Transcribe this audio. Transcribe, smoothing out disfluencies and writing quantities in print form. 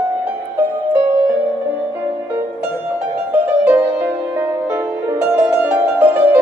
(no speech)